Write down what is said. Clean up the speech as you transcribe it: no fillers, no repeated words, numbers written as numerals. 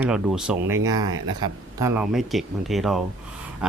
เราดูทรงได้ง่ายนะครับ ถ้าเราไม่จิกบางทีเรา